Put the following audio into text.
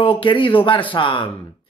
Querido Barça.